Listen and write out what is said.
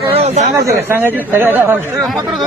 सांगायचे का? सांगायचे सगळ्या गावाला.